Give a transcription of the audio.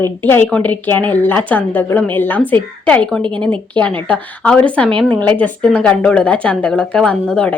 Ready ആയിക്കൊണ്ടിരിക്കുകയാണ്. എല്ലാ ചന്തകളും എല്ലാം സെറ്റ് ആയിക്കൊണ്ടിങ്ങനെ നിൽക്കുകയാണ് കേട്ടോ. ആ ഒരു സമയം നിങ്ങളെ ജസ്റ്റ് ഒന്ന് കണ്ടോളൂ. ആ ചന്തകളൊക്കെ വന്നു തുടങ്ങി.